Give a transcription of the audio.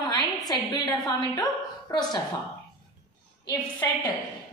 And set builder form into roster form. If set